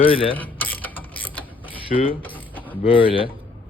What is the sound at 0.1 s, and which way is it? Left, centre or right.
Speech, centre.